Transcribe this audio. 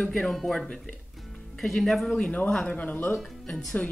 You'll get on board with it, because you never really know how they're going to look until